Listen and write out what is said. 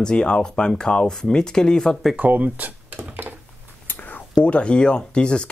Sie auch beim Kauf mitgeliefert bekommt. Oder hier dieses